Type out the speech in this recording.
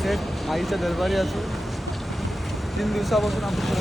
थेट आईच्या दरबारी असू. 3 दिवसापासून आपण.